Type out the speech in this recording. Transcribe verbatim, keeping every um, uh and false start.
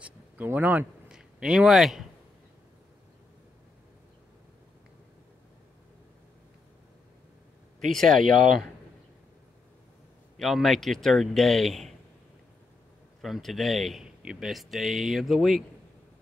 Going on. Anyway, peace out, y'all. Y'all make your third day from today your best day of the week.